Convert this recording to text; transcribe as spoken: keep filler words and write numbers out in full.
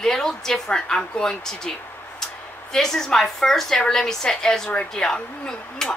Little different I'm going to do. This is my first ever, let me set Ezra down.